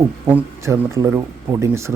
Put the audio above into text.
ഉപ്പും ചേർന്നിട്ടുള്ളൊരു പൊടി മിശ്രിതം.